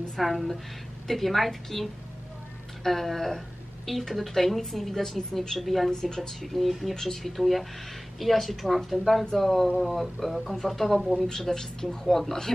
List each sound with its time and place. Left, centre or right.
0.2 s a woman's voice: centre
5.9 s speech: left
6.1 s a woman's voice: centre
6.9 s a woman's voice: centre
11.1 s speech: centre
11.5 s speech: left
12.1 s speech: centre